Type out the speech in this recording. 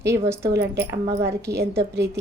ఈ వస్తువులంటే అమ్మవారికి ఎంతో ప్రీతి.